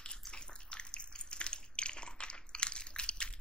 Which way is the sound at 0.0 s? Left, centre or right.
Left.